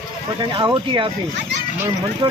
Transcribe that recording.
પોતાની આહુતિ આપી. મંત્રો.